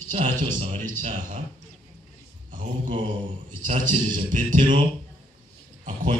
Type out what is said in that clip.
Icyaha cyose aba ari icyaha, ahubwo icyakijije Petero akongera.